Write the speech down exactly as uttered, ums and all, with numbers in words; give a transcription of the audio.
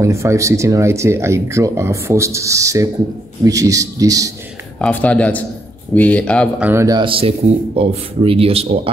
point five sitting right here. I draw our first circle, which is this. After that, we have another circle of radius or